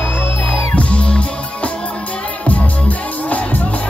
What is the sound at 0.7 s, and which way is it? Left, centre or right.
Music, left.